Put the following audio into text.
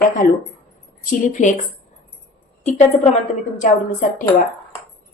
घालू. Chilli flakes, तिखटाचं प्रमाण तुम्ही तुमच्या आवडीनुसार ठेवा.